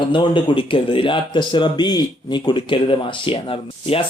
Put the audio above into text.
നടന്നുകൊണ്ട് കുടിക്കരുത്. ലാ തശ്റബി, നീ കുടിക്കരുത്, മാഷിയ നടന്നു. യാ.